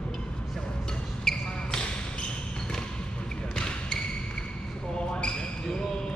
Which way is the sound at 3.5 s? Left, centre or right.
Left.